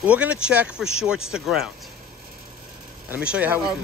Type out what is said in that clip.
We're going to check for shorts to ground. And let me show you how we do